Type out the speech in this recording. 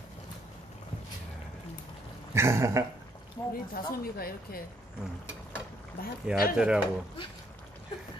우리 다솜이가 이렇게 막 이 아들하고.